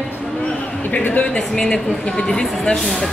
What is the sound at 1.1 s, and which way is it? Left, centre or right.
Speech, left.